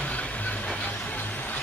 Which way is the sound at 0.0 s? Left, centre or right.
Left.